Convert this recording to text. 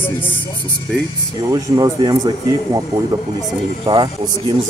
Esses suspeitos. E hoje nós viemos aqui com o apoio da Polícia Militar, conseguimos